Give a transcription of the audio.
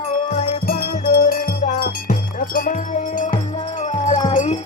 ओ आई पांडुरंगा, Rakhumai वल्लभराई.